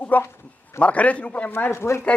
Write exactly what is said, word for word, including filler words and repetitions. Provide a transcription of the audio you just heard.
ઉપડો, મારા ઘરેથી ઉપડો. મારી ભૂલ થઈ.